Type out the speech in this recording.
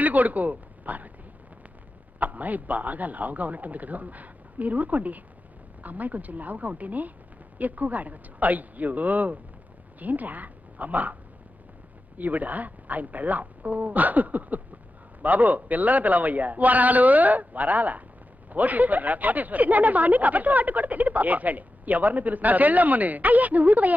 పెళ్లి కొడుకు. పార్వతి, అమ్మాయి బాగా లావుగా ఉన్నట్టుంది కదా. మీరు ఊరుకోండి, అమ్మాయి కొంచెం లావుగా ఉంటేనే ఎక్కువగా అడగచ్చు. అయ్యో ఏంట్రా? అమ్మా, ఈవిడ ఆయన పెళ్ళాం. బాబు, పిల్లని పిలవయ్యా. వరాలు. వరాలా? కోటేశ్వర, కోటేశ్వర. చిన్న వాడిని అబద్ధం ఆట కూడా తెలియదు పాపం. ఎవరిని నా పిలుస్తున్నారు? చెల్లెమ్మని. అయ్యా, నువ్వు.